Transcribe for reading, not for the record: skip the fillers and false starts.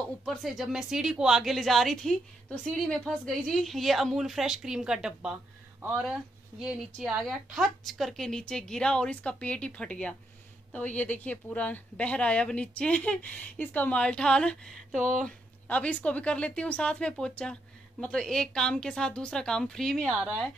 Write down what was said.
ऊपर से जब मैं सीढ़ी को आगे ले जा रही थी तो सीढ़ी में फंस गई जी ये अमूल फ्रेश क्रीम का डब्बा, और ये नीचे आ गया, ठच करके नीचे गिरा और इसका पेट ही फट गया। तो ये देखिए पूरा बह रहा है अब नीचे इसका माल ठाल। तो अब इसको भी कर लेती हूँ साथ में पोछा, मतलब एक काम के साथ दूसरा काम फ्री में आ रहा है।